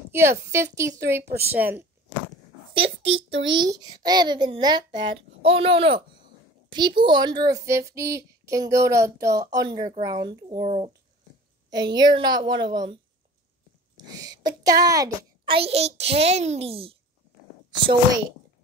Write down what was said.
You have 53%. 53? I haven't been that bad. Oh, no, no. People under 50 can go to the underground world. And you're not one of them. But God, I ate candy. So wait.